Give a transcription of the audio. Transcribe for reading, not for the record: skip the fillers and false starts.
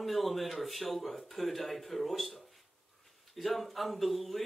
Millimetre of shell growth per day per oyster is unbelievable.